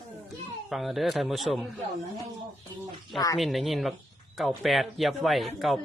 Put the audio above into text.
ฟังเอาเด้อท่านผู้ชม แอดมินได้ยินว่า 98 เหยียบไว้